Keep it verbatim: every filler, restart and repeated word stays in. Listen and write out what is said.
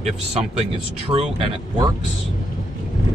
If something is true and it works,